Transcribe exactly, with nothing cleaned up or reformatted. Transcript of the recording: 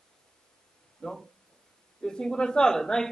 Nu? E o singură sală, n-ai.